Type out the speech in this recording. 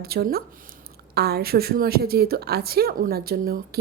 জন্য। আর শ্বশুরমশাই যেহেতু আছে, ওনার জন্য।